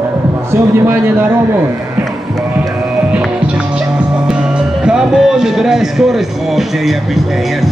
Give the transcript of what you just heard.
Все внимание на Рому. Come on, набирай скорость.